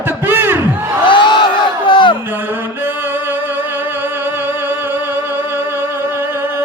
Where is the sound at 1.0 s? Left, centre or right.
Left.